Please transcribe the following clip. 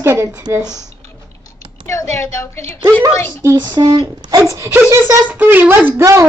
Get into this. No, there though, because you can't, This map's decent. It's just us three. Let's go.